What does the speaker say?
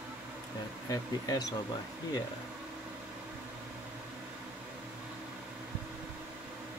And FPS over here.